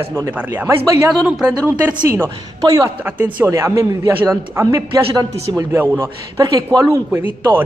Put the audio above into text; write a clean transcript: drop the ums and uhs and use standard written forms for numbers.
Non ne parliamo. Hai sbagliato a non prendere un terzino. Poi io, attenzione, a me piace tantissimo il 2-1, perché qualunque vittoria